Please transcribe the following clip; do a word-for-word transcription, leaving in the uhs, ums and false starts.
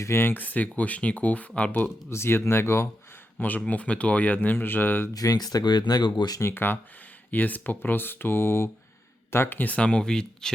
Dźwięk z tych głośników, albo z jednego, może mówmy tu o jednym, że dźwięk z tego jednego głośnika jest po prostu tak niesamowicie.